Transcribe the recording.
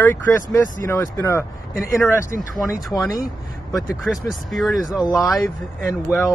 Merry Christmas. You know, it's been an interesting 2020, but the Christmas spirit is alive and well.